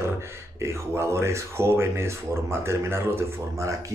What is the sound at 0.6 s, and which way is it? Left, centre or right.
Speech, right.